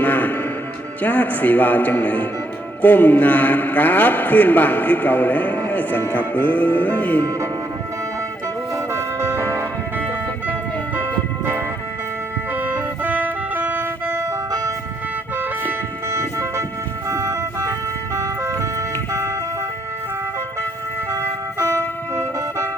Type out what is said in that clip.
มา จักสิว่าจั่งใด ก้มหน้ากลับคืนบ้านคือเก่าแล้วซั่นครับเอ้ย กลับไปโลด จักคนพ่อแม่จักคนว่า